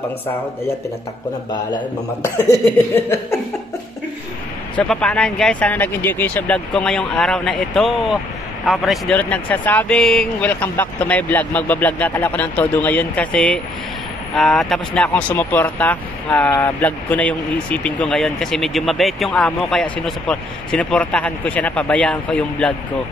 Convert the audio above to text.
Pang sahod, ayan, pinatak ko na, bahala, mamatay. So papaano guys, sana nag-enjoy kayo sa vlog ko ngayong araw na ito. Ako pa rin si Dorot nagsasabing, welcome back to my vlog. Magbablog na talaga ako ng todo ngayon kasi tapos na akong sumuporta. Vlog ko na yung iisipin ko ngayon kasi medyo mabait yung amo kaya sinuportahan ko siya, napabayaan ko yung vlog ko.